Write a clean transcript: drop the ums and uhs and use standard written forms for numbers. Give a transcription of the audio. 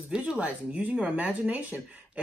Visualizing, using your imagination.